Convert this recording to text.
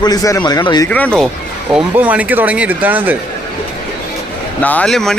പോലീസുകാരും മതി. കണ്ടോ, ഇരിക്കണുണ്ടോ? 9 മണിക്ക് തുടങ്ങി ഇരുത്താണിത്. 4 മണി.